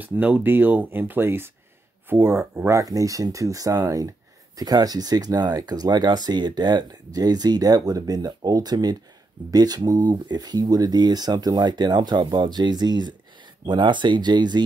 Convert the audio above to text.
No deal in place for Roc Nation to sign Tekashi 6ix9ine. Because like I said, that Jay-Z, that would have been the ultimate bitch move if he would have did something like that. I'm talking about Jay-Z's. When I say Jay-Z